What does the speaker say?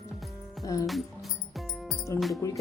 2 குழி.